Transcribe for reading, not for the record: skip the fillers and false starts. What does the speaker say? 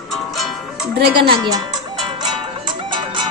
Dragon आ गया।